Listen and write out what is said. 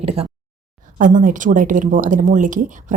എടുക്കാം. അത് നന്നായിട്ട് ചൂടായിട്ട് വരുമ്പോൾ അതിന്റെ മുകളിലേക്ക് ഫ്രൈ